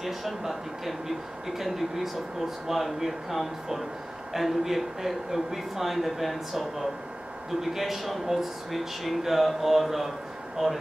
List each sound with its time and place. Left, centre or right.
0.0 s speech: centre
7.6 s speech: centre